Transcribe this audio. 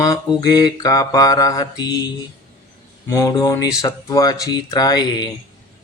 उघे कापा राहती. मोडोनी सत्वाची त्राये.